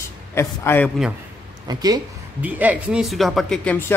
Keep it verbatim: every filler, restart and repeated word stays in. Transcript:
F I punya. Okey, D X ni sudah pakai camshaft.